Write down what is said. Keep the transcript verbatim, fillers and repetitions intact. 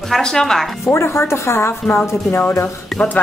We gaan het snel maken. Voor de hartige havermout heb je nodig wat water.